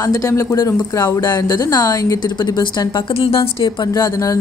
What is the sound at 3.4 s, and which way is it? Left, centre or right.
Speech, left.